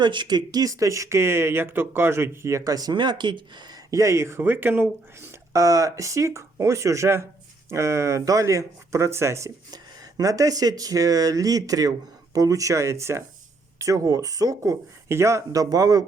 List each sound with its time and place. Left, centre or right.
0.0 s speech: right
2.9 s speech: right
3.9 s speech: right
5.5 s speech: right
9.7 s speech: right